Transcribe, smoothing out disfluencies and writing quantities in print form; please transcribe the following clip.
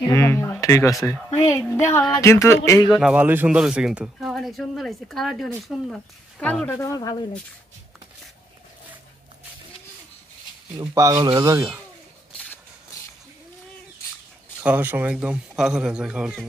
ঠিক আছে, কিন্তু এই না ভালোই সুন্দর হয়েছে কিন্তু। অনেক সুন্দর হয়েছে, কালারটি অনেক সুন্দর, কালোটা তো আমার ভালোই লাগছে। পাগল হয়ে যায় খাওয়ার সময়, একদম পাগল হয়ে যায় খাওয়ার জন্য।